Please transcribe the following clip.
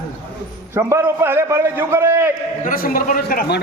100 रुपये झाले, परवे देऊ का रे? करा, 100 परवेश करा.